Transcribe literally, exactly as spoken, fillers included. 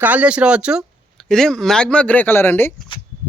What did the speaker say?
Call చేసి రావచ్చు. ఇది magma grey colour అండి.